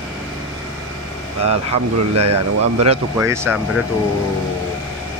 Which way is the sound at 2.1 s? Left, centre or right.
Right.